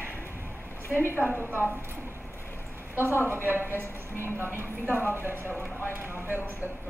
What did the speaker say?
Se, mitä Tasa-arvotiedon keskus Minna, mitä varten se on aikanaan perustettu,